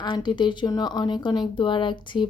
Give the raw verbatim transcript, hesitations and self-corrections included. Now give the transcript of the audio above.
আন্টিদের জন্য অনেক অনেক দোয়া রাখছি।